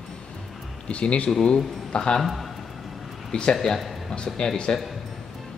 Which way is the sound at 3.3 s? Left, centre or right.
Left.